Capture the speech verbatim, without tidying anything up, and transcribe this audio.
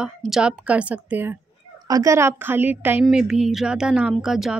जाप कर सकते हैं। अगर आप खाली टाइम में भी राधा नाम का जाप।